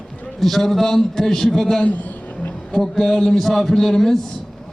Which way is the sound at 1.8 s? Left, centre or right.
Left.